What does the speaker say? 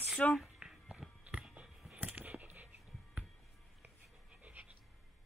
Adesso.